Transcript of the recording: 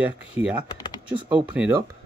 Here, just open it up.